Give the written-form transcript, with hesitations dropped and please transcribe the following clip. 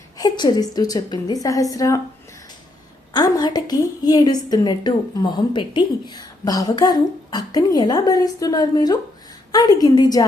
హెచ్చరిస్తూ చెప్పింది సహస్ర. ఆ మాటకి ఏడుస్తున్నట్టు మొహం పెట్టి, బావగారు అక్కని ఎలా భరిస్తున్నారు మీరు? అడిగింది.